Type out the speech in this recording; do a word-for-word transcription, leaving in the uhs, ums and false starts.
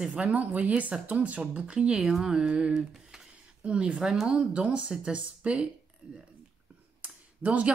C'est vraiment, vous voyez, ça tombe sur le bouclier. Hein, euh, on est vraiment dans cet aspect. Dans ce